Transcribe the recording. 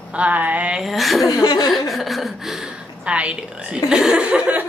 Hi. How you doing?